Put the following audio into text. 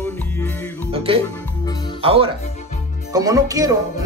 ¿Ok? Ahora, como no quiero